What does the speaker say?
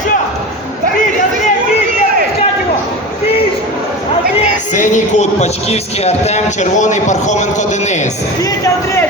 Бить, Андрей, бить, не отпускать его! Бить! Андрей! Синій кут Пачківський Артем, червоний Пархоменко Денис. Бить, Андрей!